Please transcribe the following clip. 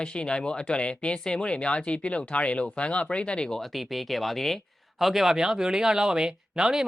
ရှိနိုင်ဖို့အတွက်လည်းပြင်ဆင်မှုတွေအများကြီးပြုလုပ်ထားတယ်လို့ဗန်ကပရိသတ်တွေကိုအသိပေးခဲ့ပါသေးတယ်။ဟုတ်ကဲ့ပါဗျာ၊ဗီဒီယိုလေးကတော့လောက်ပါမယ်။နောက်နေ့